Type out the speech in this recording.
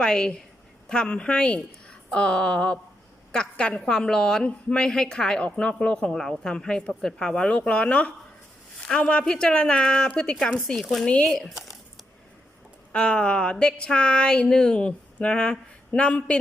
ไปทำให้ กักกันความร้อนไม่ให้คายออกนอกโลกของเราทำให้เกิดภาวะโลกร้อนเนาะ เอามาพิจารณาพฤติกรรม 4 คนนี้ เด็กชายหนึ่งนะคะนำปิ่น